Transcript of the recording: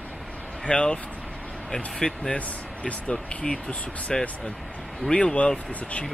Health and fitness is the key to success, and real wealth is achievable.